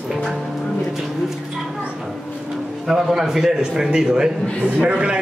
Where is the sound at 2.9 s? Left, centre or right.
Centre.